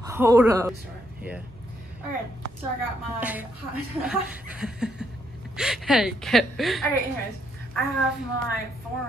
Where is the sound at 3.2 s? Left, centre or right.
Centre.